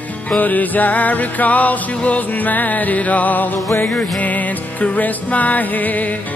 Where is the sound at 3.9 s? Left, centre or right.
Left.